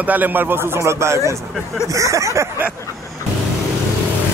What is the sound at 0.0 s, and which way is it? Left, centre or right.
A man's voice, right.